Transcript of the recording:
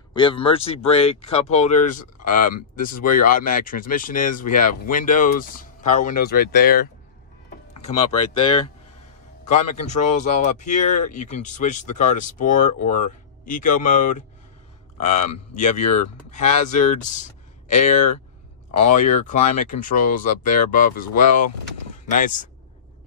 We have emergency brake, cup holders. This is where your automatic transmission is. We have windows, power windows right there. Come up right there. Climate controls all up here. You can switch the car to sport or eco mode. You have your hazards, air, all your climate controls up there above as well. Nice.